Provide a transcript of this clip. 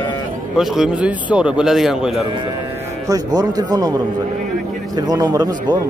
Xo'sh, qo'yimiz o'zi to'g'ri bo'ladigan qo'ylarimizdan. Xo'sh, bormi telefon nomerimiz aka? Telefon nomerimiz bormi?